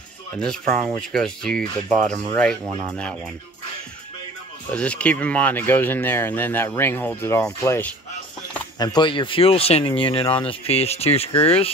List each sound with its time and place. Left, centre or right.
0.4 s speech: centre
4.7 s speech: centre; by 11.7 s left